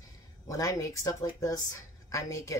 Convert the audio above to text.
When I make stuff like this, I make it.